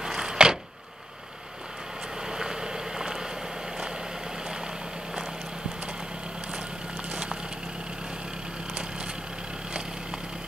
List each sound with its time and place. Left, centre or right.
0.0 s a sound: centre
2.2 s vehicle: centre
7.1 s vehicle: right